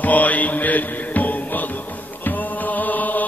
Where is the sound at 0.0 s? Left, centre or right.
Left.